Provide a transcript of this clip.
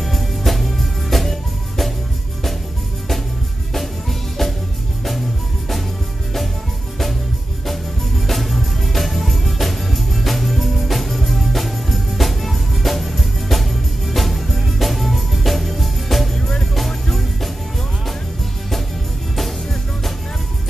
You ready for one too?